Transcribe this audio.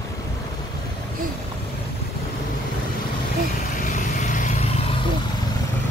(no speech)